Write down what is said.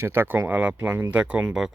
Taką ala plandeką, bo